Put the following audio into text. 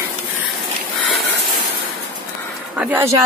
A viajar.